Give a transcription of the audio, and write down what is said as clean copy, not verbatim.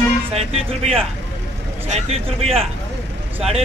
37 रुपया, 37 रुपया, साढ़े।